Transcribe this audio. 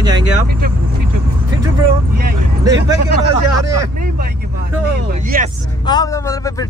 जाएंगे आप? Peterborough. नहीं भाई के पास जा रहे हैं? नहीं भाई के पास। यस, आप मतलब।